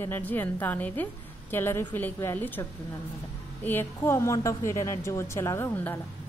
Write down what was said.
Energy ఎంత అనేది కెలరీఫిలిక్ value చెప్తుంది అనమాట. ఎక్కువ amount of heat energy వచ్చేలాగా ఉండాలి.